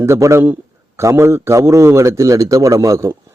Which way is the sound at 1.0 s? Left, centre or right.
Right.